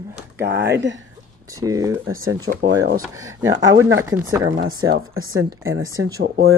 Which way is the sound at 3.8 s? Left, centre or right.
Right.